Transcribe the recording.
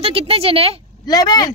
तो कितने जन है? 11।